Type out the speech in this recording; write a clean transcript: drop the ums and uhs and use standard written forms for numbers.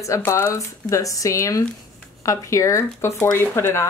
It's above the seam up here before you put it on.